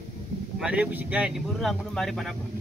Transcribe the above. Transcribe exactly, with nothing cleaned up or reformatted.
Mari yekuchigayo ndimborora no mari panapa.